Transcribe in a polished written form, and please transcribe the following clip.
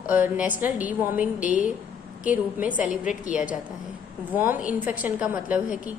National deworming day के रूप में सेलिब्रेट किया जाता है। वॉर्म इन्फेक्शन का मतलब है कि